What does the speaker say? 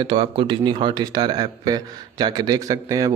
तो आपको Disney Hotstar app पे जाके देख सकते हैं।